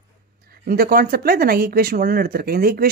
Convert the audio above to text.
இந்த கான்செப்டில் இதை நான் ஈக்குவேஷன் ஒன்னு எடுத்திருக்கேன். இந்த ஈக்குவேஷன்.